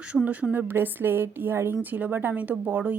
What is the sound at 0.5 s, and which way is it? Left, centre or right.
A woman's voice, right.